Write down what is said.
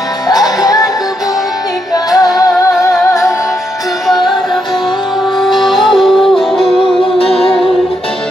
Akan kubuktikan kepadamu.